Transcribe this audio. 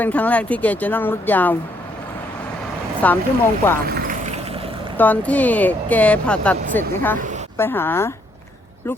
เป็นครั้งแรกที่แกจะนั่งรถยาว3 ชั่วโมงกว่า ตอนที่แกผ่าตัดเสร็จนะคะ ไปหา ลูก